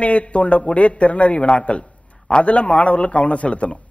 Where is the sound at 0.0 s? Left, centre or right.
Left.